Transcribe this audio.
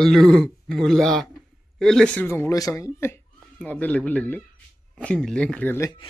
आलु मुला लेस्रिबो दंबावलाय मा बेलेग बेलेगलै दिनैलाय ओंख्रियालाय।